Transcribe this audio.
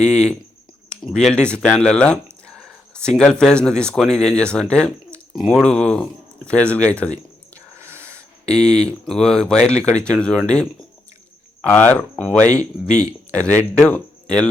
ఈ BLDC ఫ్యాన్లల్లో single ఫేజ్ను తీసుకొని ఇది ఏం చేస్తుందంటే మూడు ఫేజులుగా అవుతుంది. ఈ వైర్లు ఇక్కడ ఇచ్చిండు చూడండి, RYB red,